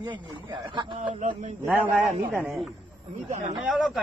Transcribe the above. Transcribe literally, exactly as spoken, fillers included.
နိုင်အောင်ကမိတန်နဲ့ နှစ်ယောက်လောက်။